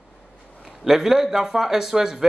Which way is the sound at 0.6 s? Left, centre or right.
Centre.